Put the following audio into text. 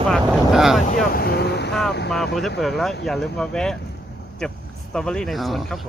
ฝากถึงนักท่องเที่ยวคือถ้ามาภูทับเบิกแล้วอย่าลืมมาแวะ เก็บสตรอเบอรี่ในสวนครับผม